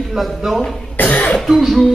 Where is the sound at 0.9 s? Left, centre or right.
Left.